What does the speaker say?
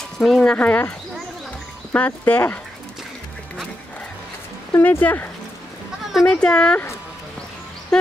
みんな早い。待って。梅ちゃん、梅ちゃん。